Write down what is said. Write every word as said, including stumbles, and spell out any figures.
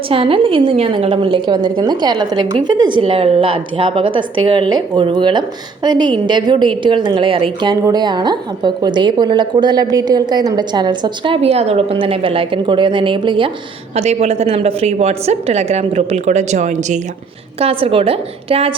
Channel. ഇന്ന് ഞാൻ നിങ്ങളുടെ മുന്നിലേക്ക് വന്നിരിക്കുന്നത് കേരളത്തിലെ വിവിധ ജില്ലകളിലെ അധ്യാപക തസ്തികകളിലെ ഒഴിവുകളും അതിന്റെ ഇന്റർവ്യൂ ഡേറ്റുകൾ നിങ്ങളെ അറിയിക്കാൻ കൂടെയാണ്. അപ്പോൾ ഇതേപോലുള്ള കൂടുതൽ അപ്ഡേറ്റുകൾക്കായി നമ്മുടെ ചാനൽ സബ്സ്ക്രൈബ് ചെയ്യുക. അതോടൊപ്പം തന്നെ ബെല്ലൈക്കൺ കൂടെ ഒന്ന് എനേബിൾ ചെയ്യുക. അതേപോലെ തന്നെ നമ്മുടെ ഫ്രീ വാട്സപ്പ്, ടെലഗ്രാം ഗ്രൂപ്പിൽ കൂടെ ജോയിൻ ചെയ്യുക. കാസർഗോഡ് രാജ.